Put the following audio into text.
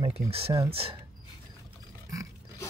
Making sense.